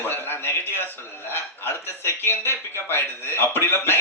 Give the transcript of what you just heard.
நான் நெகட்டிவா சொல்லல, அடுத்த செகண்டே பிக்கப் ஆயிடுது. அப்படிலாம்.